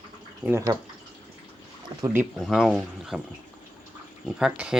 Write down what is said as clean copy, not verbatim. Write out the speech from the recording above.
นี่นะครับ วัตถุดิบของเฮานะครับ มีผักแค